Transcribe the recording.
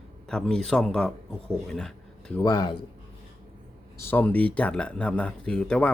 ถ้ามีซ่อมก็โอ้โหนะถือว่า ซ่อมดีจัดแหละนะครับนะถือแต่ว่า